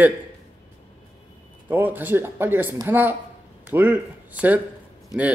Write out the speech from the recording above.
또 다시 빨리 하겠습니다. 하나, 둘, 셋, 넷.